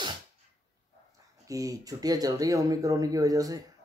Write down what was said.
कि छुट्टियां चल रही है ओमिक्रॉन की वजह से।